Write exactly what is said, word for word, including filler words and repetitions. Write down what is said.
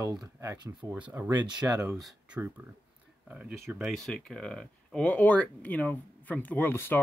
Action Force, a Red Shadows Trooper. Uh, just your basic, uh, or, or, you know, from the World of Star.